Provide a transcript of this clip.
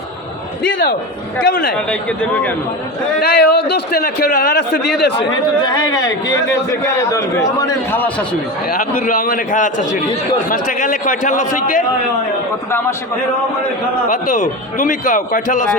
দিয়ে দাও, কেমন হয়? দেবে কেন? তাই ও দোস্তে না কেউ আল্লাহ রাস্তা দিয়ে দিয়েছে। রহমানের খালা শাশুড়ি। আব্দুর রহমানের খালা শাশুড়ি। মাছটা গেলে কয়টা লস হইতে? কত দাম আসে? কত? কত তুমি কও, কয়টা লস?